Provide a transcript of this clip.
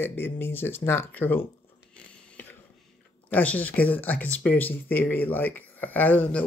It means it's natural. That's just a conspiracy theory. Like, I don't know.